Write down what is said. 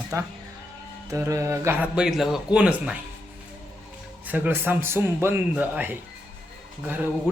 आता तर घरात बघितलं का कोणच नाही, सगळं सामसूम बंद आहे घर. उघड.